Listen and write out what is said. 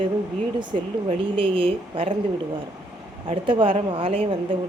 வீடு செல்லும் வழியிலேயே மறந்து விடுவார். அடுத்த வாரம் ஆலயம் வந்தவுடன்.